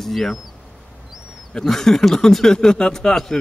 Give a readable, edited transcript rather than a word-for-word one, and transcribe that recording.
Везде. Это, наверное, он тетя Наташа.